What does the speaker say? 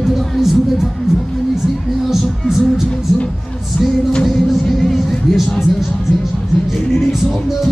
Wieder alles gut wegpacken, Freunde, nichts geht mehr, Schatten zu, Tür zu, es geht, geht, geht. Wir starten, starten, starten in die nächste Runde.